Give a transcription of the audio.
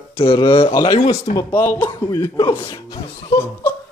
Allee jongens, doe me paal. Oei. Rustig, joh.